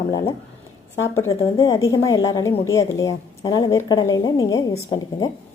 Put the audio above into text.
நம்மளால் சாப்பிட்றது வந்து அதிகமாக எல்லாராலையும் முடியாது இல்லையா? அதனால் வேர்க்கடலையில் நீங்கள் யூஸ் பண்ணிக்கோங்க.